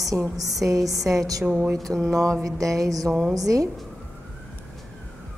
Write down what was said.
5, 6, 7, 8, 9, 10, 11.